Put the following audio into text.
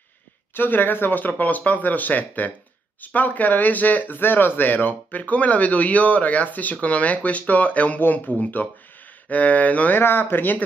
Ciao a tutti ragazzi, del vostro Paolo Spal 07. Spal Carrarese 0-0. Per come la vedo io, ragazzi, secondo me questo è un buon punto. Non era per niente